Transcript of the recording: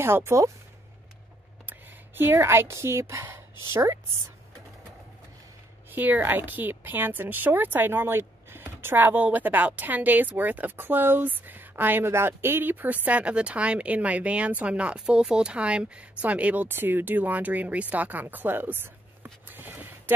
Helpful. Here I keep shirts. Here I keep pants and shorts. I normally travel with about 10 days worth of clothes. I am about 80% of the time in my van, so I'm not full, full time, so I'm able to do laundry and restock on clothes.